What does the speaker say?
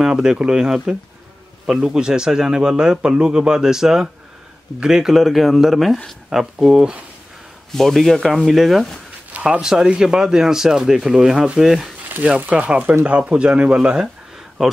आप देख लो यहाँ पे पल्लू कुछ ऐसा जाने वाला है। पल्लू के बाद ऐसा ग्रे कलर के अंदर में आपको बॉडी का काम मिलेगा। हाफ साड़ी के बाद यहाँ से आप देख लो यहाँ पे ये आपका half and half हो जाने वाला है। और।